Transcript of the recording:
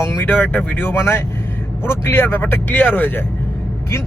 মিডিয়াও একটা ভিডিও বানায়, পুরো ক্লিয়ার, ব্যাপারটা ক্লিয়ার হয়ে যায়। কিন্তু